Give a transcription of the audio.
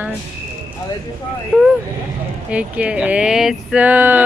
Es que eso.